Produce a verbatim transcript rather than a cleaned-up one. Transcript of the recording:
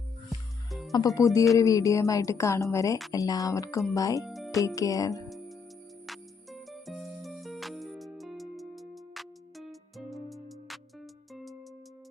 അപ്പോൾ പുതിയൊരു വീഡിയോയുമായിട്ട് കാണും വരെ എല്ലാവർക്കും by, take care.